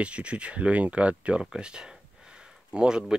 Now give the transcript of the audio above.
Есть чуть-чуть легенькая терпкость. Может быть.